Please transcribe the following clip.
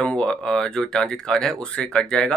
जो transit card है उससे कट जाएगा।